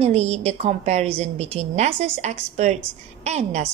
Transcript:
Finally, the comparison between NASA's experts and NASA.